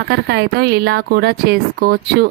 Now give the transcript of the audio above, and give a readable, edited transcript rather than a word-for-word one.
కాకరకాయతో ఇలా కూడా చేసుకోవచ్చు.